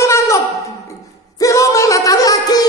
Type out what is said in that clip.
Filomena, talè a